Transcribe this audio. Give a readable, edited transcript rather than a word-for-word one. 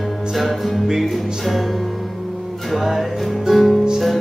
จับมือฉัน ไว้ ฉัน